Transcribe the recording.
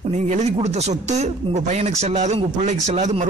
நீங்க எழுதி கொடுத்த சொத்து உங்க பையனுக்கு செல்லாது, உங்க பிள்ளைக்கு செல்லாது.